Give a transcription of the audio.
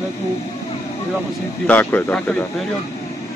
Tako je, da. Takav je period.